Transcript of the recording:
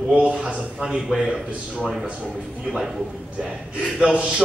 World has a funny way of destroying us when we feel like we'll be dead. They'll show